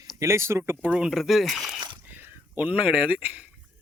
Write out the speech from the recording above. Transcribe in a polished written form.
இலை சுருட்டு புழுன்றது ஒன்றும் கிடையாது.